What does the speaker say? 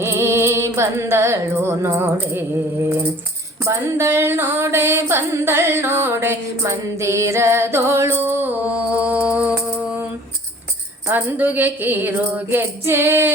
ಬಂದಳು ನೋಡೆ, ಬಂದಳ್ ನೋಡೆ, ಬಂದಳ್ ನೋಡೆ ಮಂದಿರದೋಳು. ಅಂದುಗೆ ಕಿರು ಗೆಜ್ಜೆ.